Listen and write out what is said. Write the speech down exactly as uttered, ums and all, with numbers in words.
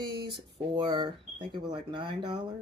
These for, I think it was like nine dollars.